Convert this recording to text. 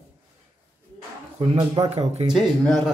¿Con unas vacas o qué? Sí, me.